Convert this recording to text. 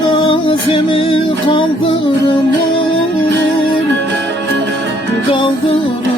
Cenazemi kaldırın olur, kaldırın.